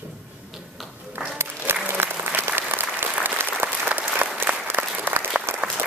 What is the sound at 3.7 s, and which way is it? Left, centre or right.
Applause, right.